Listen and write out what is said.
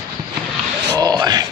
ໂອ້ຍ.